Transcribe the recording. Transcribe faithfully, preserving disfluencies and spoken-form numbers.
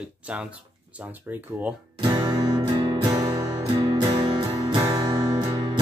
It sounds, sounds pretty cool.